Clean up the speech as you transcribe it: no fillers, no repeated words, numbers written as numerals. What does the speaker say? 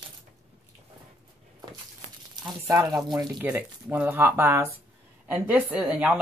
I decided I wanted to get it, one of the hot buys. And this is, and y'all